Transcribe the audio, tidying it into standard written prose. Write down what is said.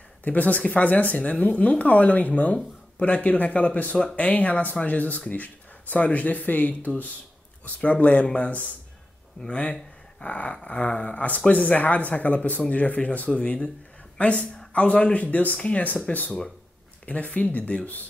Tem pessoas que fazem assim, né? Nunca olham o irmão por aquilo que aquela pessoa é em relação a Jesus Cristo. Só olha os defeitos, os problemas, não é? As coisas erradas que aquela pessoa um dia já fez na sua vida. Mas aos olhos de Deus, quem é essa pessoa? Ele é filho de Deus.